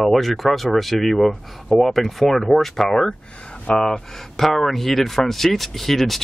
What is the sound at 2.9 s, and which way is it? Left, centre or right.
Speech, centre.